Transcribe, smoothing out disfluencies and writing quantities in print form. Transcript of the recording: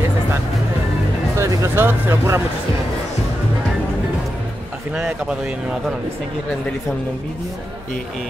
Están. Esto de Microsoft se le ocurra muchísimo. Al final he acabado hoy en el McDonald's. Estoy aquí renderizando un vídeo y